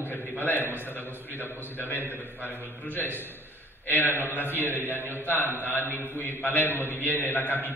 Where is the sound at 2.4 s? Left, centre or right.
Left.